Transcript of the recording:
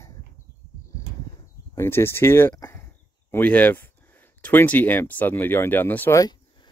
I can test here. We have 20 amps suddenly going down this way.